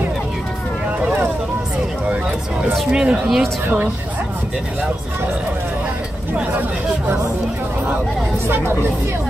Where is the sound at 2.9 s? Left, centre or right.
Centre.